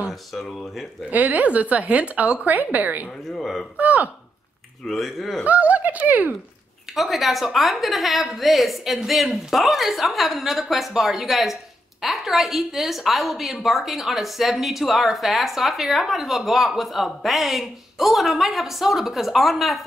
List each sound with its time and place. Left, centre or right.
0.3 s a woman's voice: centre
1.1 s a woman's voice: right
3.3 s a woman's voice: centre
3.7 s a woman's voice: right
4.8 s a woman's voice: centre
5.4 s a woman's voice: right
7.0 s a woman's voice: centre